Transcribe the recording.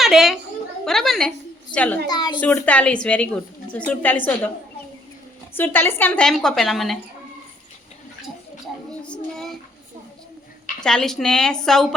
અડે, બરાબર ને? ચલો, 47, વેરી ગુડ. 47 શોધો. 47 કેમ થાય એમ કહો પહેલાં મને. 40 ને 100.